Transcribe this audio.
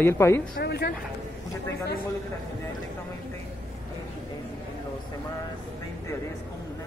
Y el país. Que tengan involucración ya directamente en los temas de interés comunal.